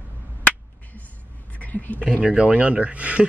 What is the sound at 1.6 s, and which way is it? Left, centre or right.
Speech, left.